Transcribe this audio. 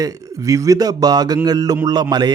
വിവിധ ഭാഗങ്ങളിലുമുള്ള.